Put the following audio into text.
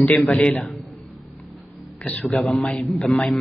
በሌላ ከእሱ ጋር።